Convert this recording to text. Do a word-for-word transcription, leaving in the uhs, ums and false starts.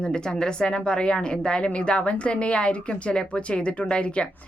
ചന്ദ്രസേനൻ പറയാണ്, എന്തായാലും ഇത് അവൻ തന്നെയായിരിക്കും ചിലപ്പോൾ ചെയ്തിട്ടുണ്ടായിരിക്കാം.